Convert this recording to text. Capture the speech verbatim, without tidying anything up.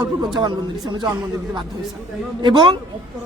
বলপূর্বক জবানবন্দি দিয়েছে, উনি জবানবন্দি দিতে বাধ্য হয়েছে। এবং।